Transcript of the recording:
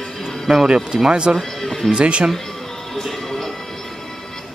Memory optimization.